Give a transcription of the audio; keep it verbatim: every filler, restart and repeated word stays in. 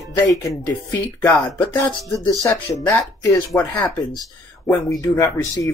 They can defeat God. But that's the deception. That is what happens when we do not receive.